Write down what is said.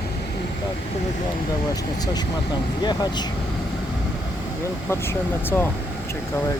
I tak to wygląda właśnie, coś ma tam wjechać. Więc patrzymy, co ciekawego.